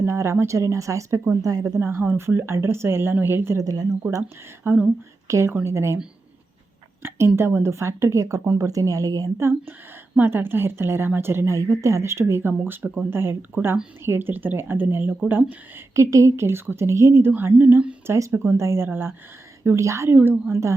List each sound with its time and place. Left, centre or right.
0.0 s a woman's voice: right
1.8 s a woman's voice: right
3.6 s speech: right
4.2 s speech: right
5.3 s a woman's voice: right
7.0 s a woman's voice: right
9.4 s a woman's voice: right
16.0 s a woman's voice: right
18.0 s a woman's voice: right
19.6 s a woman's voice: right
20.1 s speech: right
20.5 s a woman's voice: right